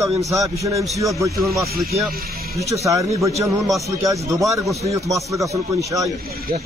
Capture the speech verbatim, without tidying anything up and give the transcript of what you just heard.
इंसाफ। यह अमसी योत बच्ची हुंद मसलह कह, यह सारनी बच्चन हुंद मसलह, क्या दोबारा गोस युथ मसलह गसन कुन जाय।